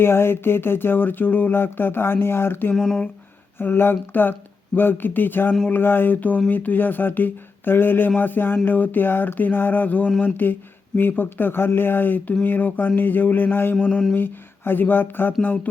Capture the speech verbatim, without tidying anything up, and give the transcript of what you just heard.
आहेत ते त्याच्यावर चिडू लागतात आणि आरती म्हणू लागतात, बघ किती छान मुलगा आहे तो, मी तुझ्यासाठी तळलेले मासे आणले होते. आरती नाराज होऊन म्हणते, मी फक्त खाल्ले आहे, तुम्ही लोकांनी जेवले नाही म्हणून मी अजिबात खात नव्हतो.